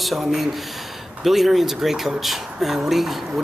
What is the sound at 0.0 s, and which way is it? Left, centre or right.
A man's voice, centre.